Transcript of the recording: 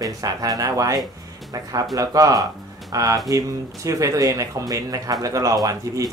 เป็นสาธารณะไว้นะครับ แล้วก็ พิมพ์ชื่อเฟซตัวเองในคอมเมนต์นะครับ แล้วก็รอวันที่พี่